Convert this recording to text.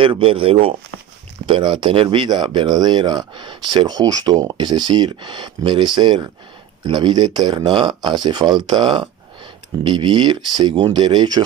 Verdadero, para tener vida verdadera, ser justo, es decir, merecer la vida eterna, hace falta vivir según derecho.